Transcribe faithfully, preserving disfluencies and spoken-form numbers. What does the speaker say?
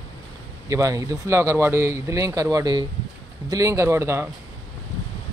இங்கே பாருங்க, இது ஃபுல்லாக கருவாடு, இதுலேயும் கருவாடு, இதுலேயும் கருவாடு தான்.